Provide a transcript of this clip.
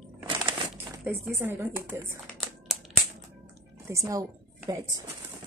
There's this, and I don't eat this. They smell bad.